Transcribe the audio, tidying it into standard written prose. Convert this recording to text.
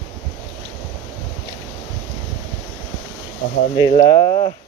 Alhamdulillah.